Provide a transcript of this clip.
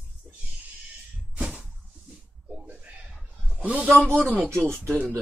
この段ボールも今日捨てんだ。